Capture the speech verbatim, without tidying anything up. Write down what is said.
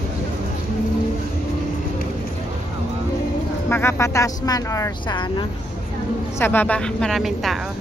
Makapataas man or sa ano, sa baba, maraming tao.